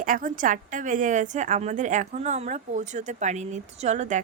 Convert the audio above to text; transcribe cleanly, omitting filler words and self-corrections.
এখন 4টা বেজে গেছে, আমাদের এখনও আমরা পৌঁছতে পারিনি। তো চলো দেখ।